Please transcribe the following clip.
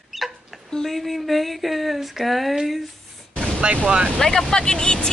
Leaving Vegas, guys. Like what? Like a fucking ET.